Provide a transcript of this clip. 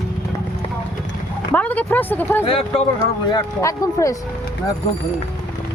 ভালো থেকে ফ্রেশ থেকে ফ্রেশ। এক ডবল খারাপ নয়, এক একদম ফ্রেশ। একদম ফ্রেশ।